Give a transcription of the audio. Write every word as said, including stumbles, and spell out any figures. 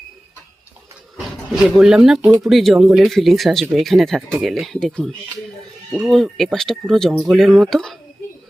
যে বললাম না, পুরোপুরি জঙ্গলের ফিলিংস আসবে এখানে থাকতে গেলে। দেখুন, পুরো এপাশটা পুরো জঙ্গলের মতো।